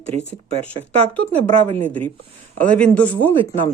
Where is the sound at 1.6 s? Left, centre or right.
Right.